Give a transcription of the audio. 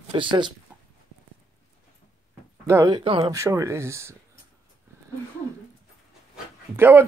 It says... No, go on, I'm sure it is. Go on.